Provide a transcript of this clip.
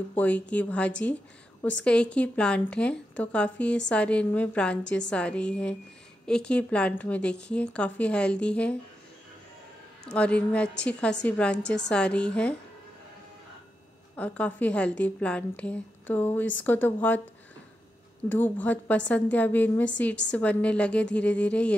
पोई की भाजी, उसका एक ही प्लांट है तो काफ़ी सारे इनमें ब्रांचेस आ रही है। एक ही प्लांट में देखिए काफ़ी हेल्दी है और इनमें अच्छी खासी ब्रांचेस आ रही है और काफ़ी हेल्दी प्लांट है। तो इसको तो बहुत धूप बहुत पसंद है। अभी इनमें सीड्स बनने लगे धीरे धीरे। ये।